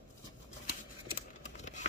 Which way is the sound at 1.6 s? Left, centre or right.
Left.